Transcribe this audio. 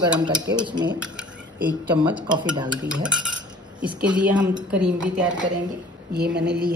गर्म करके उसमें 1 चम्मच कॉफ़ी डाल दी है। इसके लिए हम क्रीम भी तैयार करेंगे। ये मैंने ली।